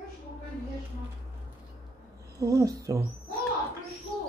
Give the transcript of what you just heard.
Пройшло, конечно. Ну, все. Да, пройшло.